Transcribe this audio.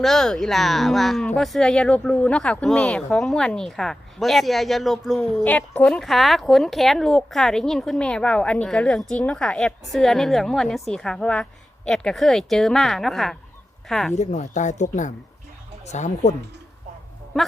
เด้ออีหล่าว่า บ่เชื่ออย่าลบหลู่เนาะค่ะ คุณแม่ ของม่วนนี่ค่ะ บ่เชื่ออย่าลบหลู่ แอดขนขาขนแขนลุกค่ะ ได้ยินคุณแม่เว้า อันนี้ก็เรื่องจริงเนาะค่ะ แอดเชื่อในเรื่องม่วนจังซี่ค่ะ เพราะว่าแอดก็เคยเจอมาเนาะค่ะ ค่ะ ผีเด็กน้อยตายตกน้ำสามคน มา